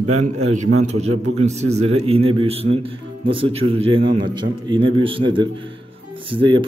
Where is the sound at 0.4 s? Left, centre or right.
Right.